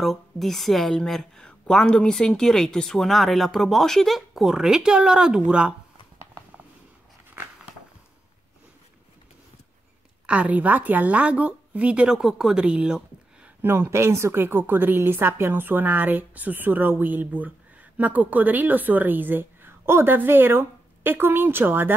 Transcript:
Disse Elmer. Quando mi sentirete suonare la proboscide, correte alla radura. Arrivati al lago, videro Coccodrillo. Non penso che i coccodrilli sappiano suonare, sussurrò Wilbur. Ma Coccodrillo sorrise. Oh, davvero? E cominciò ad